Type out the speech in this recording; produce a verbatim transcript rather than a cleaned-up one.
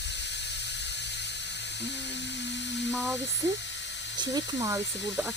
Hmm, mavisi çilek mavisi burada.